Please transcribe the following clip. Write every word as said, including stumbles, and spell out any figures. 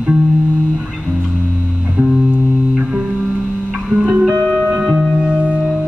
(no speech)